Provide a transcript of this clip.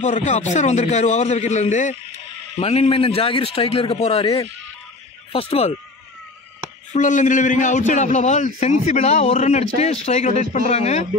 போறதுக்கு அப்சர் வந்திருக்காரு over the விக்கெட்ல இருந்து. மண்ணின் மைந்தன் ஜாகிர் ஸ்ட்ரைக்ல இருக்க போறாரு. ஃபர்ஸ்ட் பால் ஃபுல்லர்ல இருந்து டெலிவரிங்க, out side ஆஃப்ல பால், சென்சிபிளா ஒரு ரன் அடிச்சுட்டு ஸ்ட்ரைக் ரொட்டேட் பண்றாங்க.